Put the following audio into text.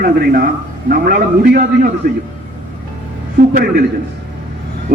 கேட்டீங்கன்னா, நம்மளால முடியாதையும் அது செய்யும். Super intelligence.